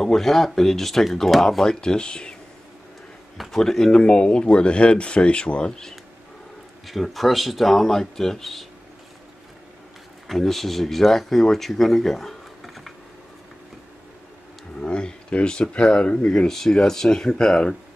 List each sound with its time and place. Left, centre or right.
0.0 s speech: centre
3.3 s speech: centre
6.9 s speech: centre
10.2 s speech: centre
14.8 s speech: left